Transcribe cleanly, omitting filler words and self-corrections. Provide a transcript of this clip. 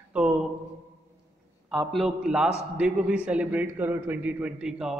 तो आप लोग लास्ट डे को भी सेलिब्रेट करो 2020 का।